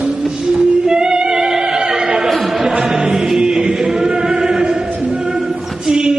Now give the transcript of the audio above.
金。